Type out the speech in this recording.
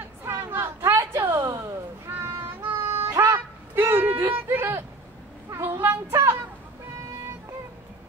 상어 가족 상어 다 뚜루루뚜루 도망쳐.